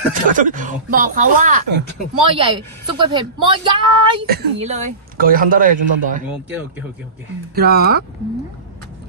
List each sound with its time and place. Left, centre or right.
0.3 s speech: right
7.5 s speech: right